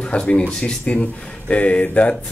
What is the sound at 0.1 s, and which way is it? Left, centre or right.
Speech, left.